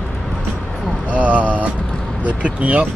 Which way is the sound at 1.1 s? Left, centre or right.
Right.